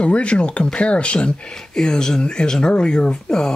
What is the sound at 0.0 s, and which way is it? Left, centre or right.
Speech, left.